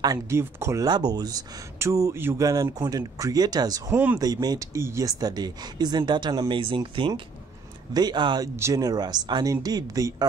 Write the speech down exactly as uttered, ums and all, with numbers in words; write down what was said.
And give collabos to Ugandan content creators whom they met yesterday. Isn't that an amazing thing? They are generous, and indeed they are.